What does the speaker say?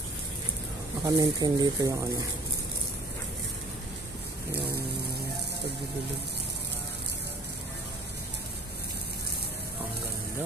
Naka-maintain dito yung ano, yung pagdidilig. Ang ganda.